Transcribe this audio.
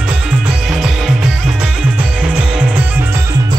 (no speech)